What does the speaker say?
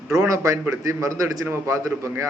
ட்ரோனை பயன்படுத்தி மருந்து அடித்து நம்ம பார்த்துருப்போங்க.